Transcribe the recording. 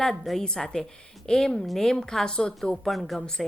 દહીં સાથે. એમ નેમ ખાશો તો પણ ગમશે.